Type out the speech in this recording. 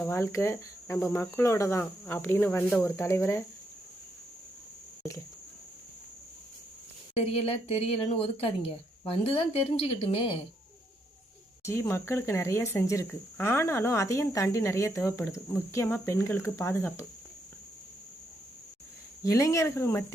வாழ்க்கை நம்ம மக்களோட தான் அப்படின்னு வந்த ஒரு தலைவரை தெரியல தெரியலன்னு ஒதுக்காதீங்க, வந்து தான் தெரிஞ்சுக்கிட்டுமே. மக்களுக்கு நிறைய செஞ்சிருக்கு. ஆனாலும் அதையும் தாண்டி நிறைய தேவைப்படுது. முக்கியமாக பெண்களுக்கு பாதுகாப்பு, இளைஞர்கள் மத்திய.